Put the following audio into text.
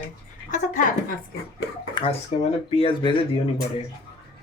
আচ্ছা থাক আজকে। আজকে মানে পেঁয়াজ ভেজে দিও নি পরে।